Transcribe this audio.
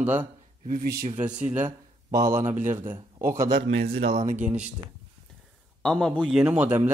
Da Wi-Fi şifresiyle bağlanabilirdi. O kadar menzil alanı genişti. Ama bu yeni modemler